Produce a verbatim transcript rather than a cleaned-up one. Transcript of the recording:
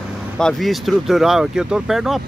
Pra via estrutural aqui, eu tô perto de uma